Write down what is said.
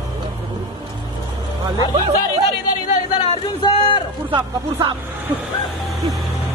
Arjun sir, इधर इधर इधर इधर अर्जुन सर। कपूर साहब, कपूर साहब।